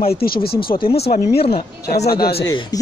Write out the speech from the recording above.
Мои 1800, и мы с вами мирно разойдемся.